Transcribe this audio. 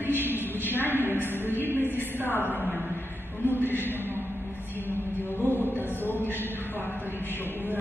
Звучання як своєрідне зіставлення внутрішнього емоційного діалогу та зовнішніх факторів, що